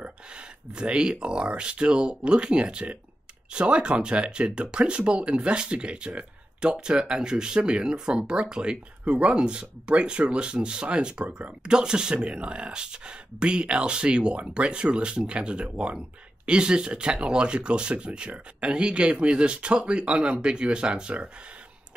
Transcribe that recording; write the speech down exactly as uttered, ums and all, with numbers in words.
They are still looking at it. So I contacted the principal investigator, Doctor Andrew Siemion from Berkeley, who runs Breakthrough Listen Science Program. Doctor Siemion, I asked, B L C one, Breakthrough Listen Candidate one, is it a technological signature? And he gave me this totally unambiguous answer.